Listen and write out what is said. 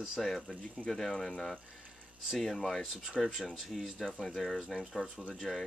To say it, but you can go down and see in my subscriptions. He's definitely there. His name starts with a J.